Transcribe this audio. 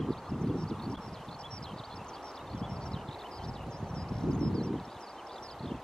(no speech)